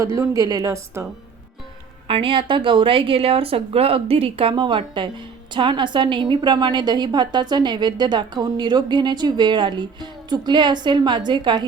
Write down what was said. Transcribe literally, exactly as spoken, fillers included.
बदलून गेलेलं असतं. आणि आता गौराई गेल्यावर सगळं अगदी रिकामं वाटतंय. छान असा नेहमीप्रमाणे दही भाताचा नैवेद्य दाखवून निरोप घेण्याची वेळ आली. चुकले असेल माझे काही.